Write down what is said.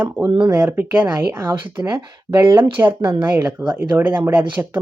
ഒന്ന് നേർപ്പിക്കാനായി ആവശ്യത്തിന് വെള്ളം ചേർത്ത് നന്നായി ഇളക്കുക. ഇതോടെ നമ്മുടെ അതിശക്തമായ